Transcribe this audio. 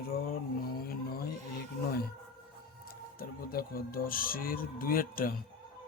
9919। তারপর দেখো 10-এর দুইয়েরটা।